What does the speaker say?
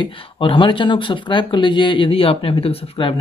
और हमारे चैनल को सब्सक्राइब कर लीजिए यदि आपने अभी तक सब्सक्राइब।